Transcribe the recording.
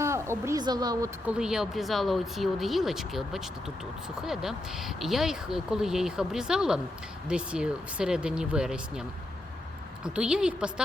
Обрізала, от коли я обрізала оці от гілочки, от бачите, тут от сухе, да? Коли я їх обрізала десь всередині вересня, то я їх поставила.